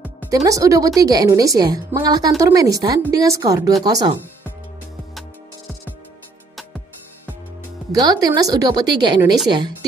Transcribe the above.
Timnas U23 Indonesia mengalahkan Turkmenistan dengan skor 2-0. Gol Timnas U23 Indonesia